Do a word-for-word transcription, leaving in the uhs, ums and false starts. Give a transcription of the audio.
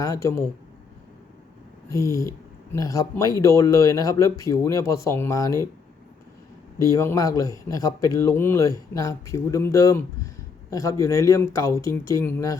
จมูก นี่นะครับไม่โดนเลยนะครับ แล้วผิวเนี่ยพอส่องมานี่ ดีมากๆเลยนะครับ เป็นลุ้งเลยนะผิวเดิมๆนะครับ อยู่ในเลี่ยมเก่าจริงๆนะ